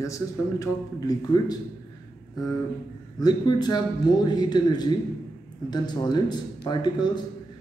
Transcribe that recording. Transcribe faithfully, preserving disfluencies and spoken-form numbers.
Gases. When we talk about liquids, uh, liquids have more heat energy than solids. Particles.